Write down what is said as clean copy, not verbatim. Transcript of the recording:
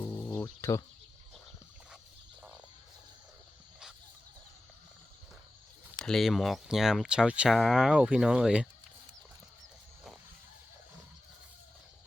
ໂທ້ ทะเลหมอกยามเช้าๆ พี่น้องเอ๋ย